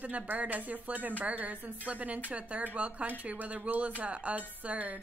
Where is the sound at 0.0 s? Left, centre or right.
Right.